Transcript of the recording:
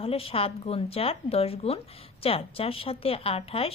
তাহলে 7 গুণ 4, 10 গুণ 4, 4 সাতে 28।